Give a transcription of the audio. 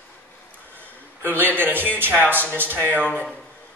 Who lived in a huge house in this town, and